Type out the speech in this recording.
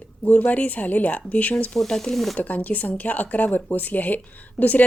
गुरुवारी झालेल्या भीषण स्फोटातील मृतकांची संख्या 11वर पोहोचली आहे. दुसऱ्या.